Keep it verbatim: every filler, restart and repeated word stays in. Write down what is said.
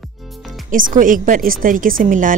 इसको एक बार इस तरीके से मिला।